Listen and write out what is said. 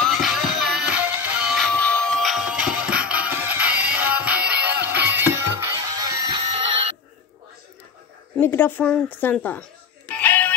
Mikrofon Santa.